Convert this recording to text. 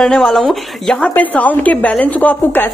करने वाला हूँ। यहाँ पे साउंड के बैलेंस को आपको कैसे